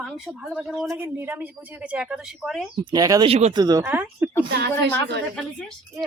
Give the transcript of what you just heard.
মাংস ভালোবাসে না, ও নাকি নিরামিষ বুঝিয়ে গেছে, একাদশী করে। একাদশী করতে তো। হ্যাঁ? মাছ ফেলেছিস?